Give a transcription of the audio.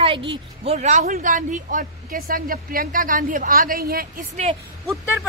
आएगी वो राहुल गांधी और के संग जब प्रियंका गांधी अब आ गई हैं, इसलिए उत्तर।